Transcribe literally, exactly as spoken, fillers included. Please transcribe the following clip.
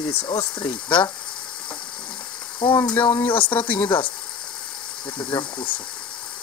Перец острый? Да. Он для он не, остроты не даст. Это для вкуса.